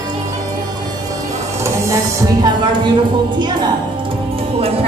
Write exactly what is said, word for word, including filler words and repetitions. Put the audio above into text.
And next we have our beautiful Tana, who I'm